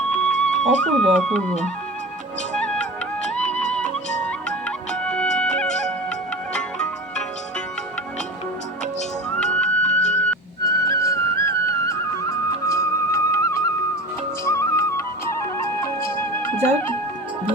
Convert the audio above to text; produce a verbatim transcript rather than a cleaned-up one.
অপূর্ব অপূর্ব। যাক।